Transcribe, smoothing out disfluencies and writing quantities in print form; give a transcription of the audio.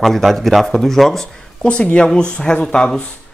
Qualidade gráfica dos jogos, consegui alguns resultados.